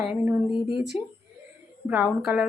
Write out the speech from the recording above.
আমি নুন দিয়ে দিয়েছি। Brown colour.